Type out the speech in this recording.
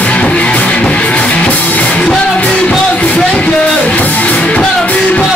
Tell people to break it. Tell people.